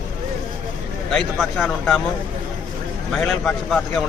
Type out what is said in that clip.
రైతు పక్షాన ఉంటాము, మహిళల పక్షపాతగా.